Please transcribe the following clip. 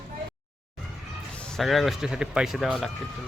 सगळ्या गोष्टीसाठी पैसे द्यावे लागतील तुला.